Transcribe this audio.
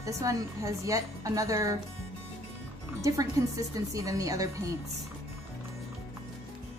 This one has yet another different consistency than the other paints.